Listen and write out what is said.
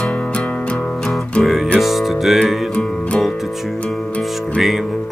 Where yesterday the multitude screamed and